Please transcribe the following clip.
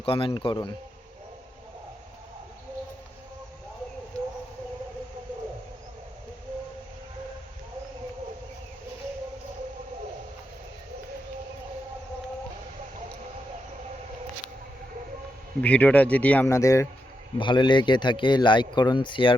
Comment করুন। ভিডিওটা যদি আপনাদের ভালো লেগে থাকে লাইক করুন, শেয়ার।